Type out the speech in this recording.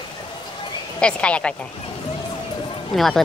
There's the kayak right there. Let me walk a little.